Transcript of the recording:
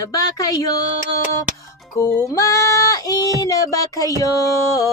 Na ba kayo? Kumain na ba kayo?